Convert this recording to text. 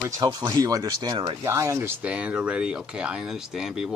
Which hopefully you understand already. Yeah, I understand already. Okay, I understand people.